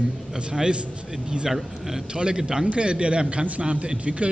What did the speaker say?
Das heißt, dieser tolle Gedanke, der da im Kanzleramt entwickelt